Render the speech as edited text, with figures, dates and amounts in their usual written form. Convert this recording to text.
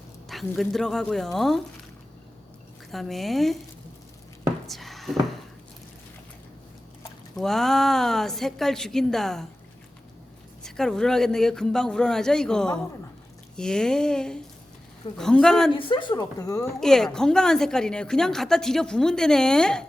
당근 들어가고요. 그 다음에 자, 와, 색깔 죽인다. 색깔 우러나겠네. 금방 우러나죠 이거? 금방 우러나. 예. 건강한 있을수록 더 예, 건강한 색깔이네요. 그냥 갖다 들여 부으면 되네.